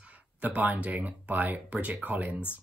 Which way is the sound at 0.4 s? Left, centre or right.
Right.